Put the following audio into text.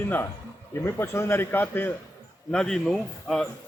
Війна. І ми почали нарікати на війну, а